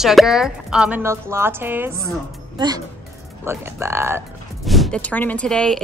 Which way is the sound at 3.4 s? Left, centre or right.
Centre.